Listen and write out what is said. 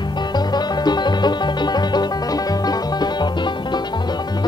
(no speech)